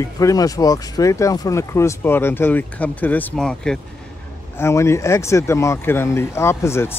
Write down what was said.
We pretty much walk straight down from the cruise port until we come to this market. And when you exit the market on the opposite